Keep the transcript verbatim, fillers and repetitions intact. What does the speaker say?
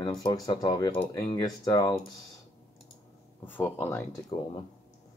Mijn vlog staat alweer al ingesteld voor online te komen.